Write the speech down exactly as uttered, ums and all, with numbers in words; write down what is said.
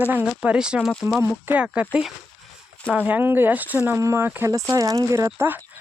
ಹೇಳ್ದಂಗೆ ಪರಿಶ್ರಮ ತುಂಬ ಮುಖ್ಯ ಆಕತಿ. ನಾವು ಹೆಂಗೆ ಎಷ್ಟು ನಮ್ಮ ಕೆಲಸ ಹೆಂಗಿರತ್ತೆ.